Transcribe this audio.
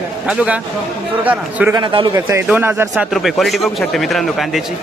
तालुका? सुरगाणा. सुरगाणा तालुक्याचा आहे. 2007 रुपये. क्वालिटी बघू शकता मित्रांनो कांद्याची.